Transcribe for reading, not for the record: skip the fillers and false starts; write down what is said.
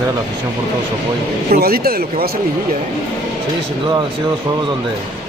A la afición por todo su apoyo. Probadita de lo que va a ser liguilla, ¿eh? Sí, sin duda han sido dos juegos donde